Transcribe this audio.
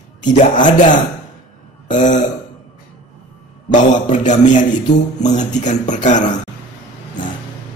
Tidak ada bahwa perdamaian itu menghentikan perkara. Nah,